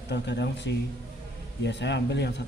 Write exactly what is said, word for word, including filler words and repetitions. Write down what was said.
Terkadang sih ya saya ambil yang.